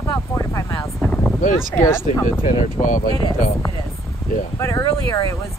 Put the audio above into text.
About 4 to 5 miles an hour. But it's gusting to 10 or 12, I can tell. It is. Yeah. But earlier it was